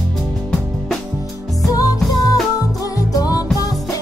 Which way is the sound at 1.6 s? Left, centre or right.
Left.